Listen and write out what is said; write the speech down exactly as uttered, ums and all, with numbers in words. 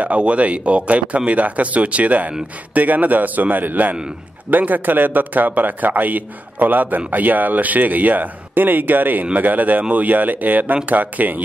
Awaday oo qayb ka mid ah ka soo jeedaan deegaanada Somaliland. Dhanka kale, dadka barakacay colaadan ayaa la sheegayaa inay gaareen magaalada Mooyaale ee dhanka Kenya.